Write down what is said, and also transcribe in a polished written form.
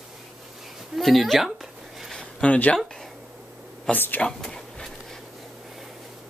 Can you jump? Wanna jump? Let's jump.